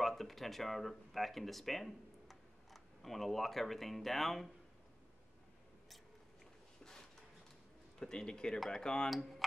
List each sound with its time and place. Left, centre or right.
0.0 s speech: centre
6.8 s a sound: centre
8.0 s speech: centre